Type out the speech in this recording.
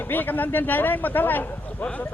พี่กำนันเทียนชัยได้หมดเท่าไหร่?